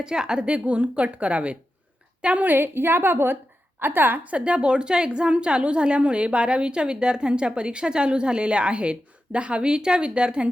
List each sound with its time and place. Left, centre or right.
0.0 s a woman's voice: centre
2.5 s a woman's voice: right
4.4 s a woman's voice: right